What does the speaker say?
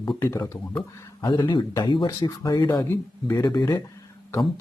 ಬುಟ್ಟಿ ಥರ ತೊಗೊಂಡು ಅದರಲ್ಲಿ ಡೈವರ್ಸಿಫೈಡ್ ಆಗಿ ಬೇರೆ ಬೇರೆ.